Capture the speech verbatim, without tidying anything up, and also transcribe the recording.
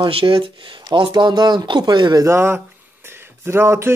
Manşet. Aslan'dan kupaya veda. Ziraatı.